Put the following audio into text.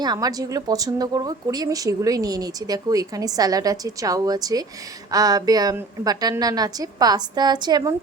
আমার যেগুলো পছন্দ করি আমি সেগুলোই নিয়ে নিয়েছি। দেখো এখানে স্যালাড আছে, চাউ আছে, বাটার নান আছে, পাস্তা আছে এবং।